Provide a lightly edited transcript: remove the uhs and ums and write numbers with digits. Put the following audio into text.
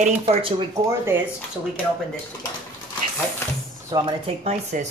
Waiting for it to record this so we can open this together. Okay? So I'm going to take my scissors.